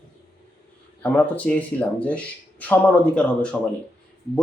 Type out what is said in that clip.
আমরা তো চেয়েছিলাম যে সমান অধিকার হবে সবারই।